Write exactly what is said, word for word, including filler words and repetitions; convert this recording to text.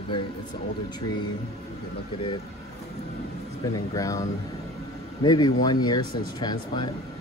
Very, it's an older tree. You can look at it. It's been in ground maybe one year since transplant.